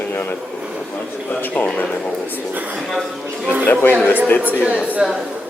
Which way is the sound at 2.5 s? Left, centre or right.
Right.